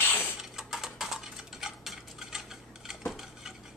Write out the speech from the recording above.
(no speech)